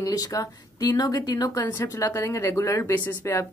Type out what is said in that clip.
English का। तीनों के तीनों कंसेप्ट चला करेंगे रेगुलर बेसिस पे। आप।